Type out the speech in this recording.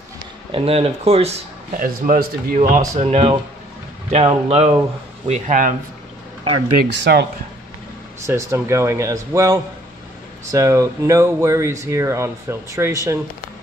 And then of course, as most of you also know, down low we have our big sump system going as well. So no worries here on filtration.